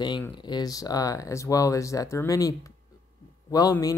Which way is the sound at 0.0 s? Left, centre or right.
Centre.